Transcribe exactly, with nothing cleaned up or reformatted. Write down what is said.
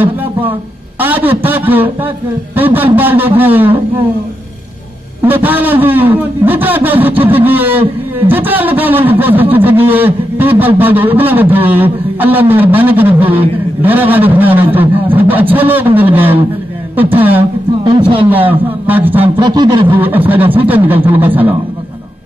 आज तक people party को मिटाने की जितना कोशिश की गई है, जितना मुकामन की कोशिश की गई है, पीपल पार्टी उतना बढ़ी है। अल्लाह मेहरबानी करे थी डेरा गाजी खान सब अच्छे लोग मिल गए, इतना इंशाअल्लाह पाकिस्तान तरक्की करे थी और साडा सीटें निकल। मसला।